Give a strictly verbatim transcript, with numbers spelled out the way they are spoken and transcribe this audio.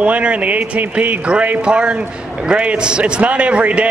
Winner in the eighteen P, Gray Partin. Gray, it's, it's not every day.